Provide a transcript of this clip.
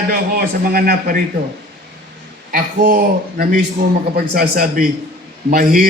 Ako sa mga naparito. Ako na mismo makapagsasabi, mahirap.